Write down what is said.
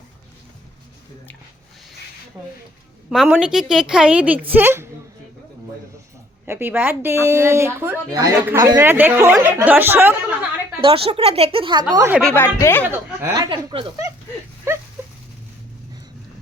মামনিকে cake খাইয়ে দিচ্ছে। Happy birthday. আপনারা দেখুন, দর্শকরা দেখতে থাকো। Happy birthday.